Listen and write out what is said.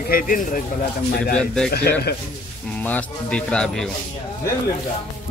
कृपया देखिए, मस्त दिख रहा है व्यू।